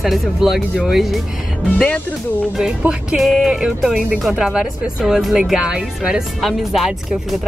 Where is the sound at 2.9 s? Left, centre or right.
Centre.